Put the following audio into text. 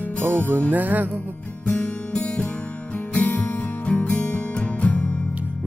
Over now.